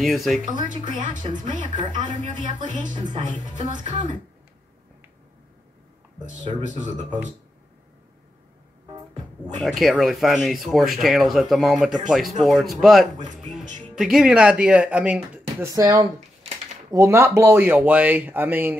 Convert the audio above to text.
Music. Allergic reactions may occur at or near the application site. The most common. The services of the post. I can't really find any sports channels at the moment to play sports, but to give you an idea, I mean, the sound will not blow you away. I mean,